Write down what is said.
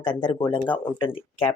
గందరగోళంగా ఉంటుంది.